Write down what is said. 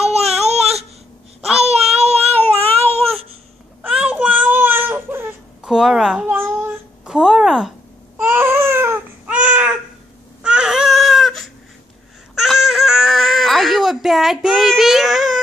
Cora. Cora. Are you a bad baby?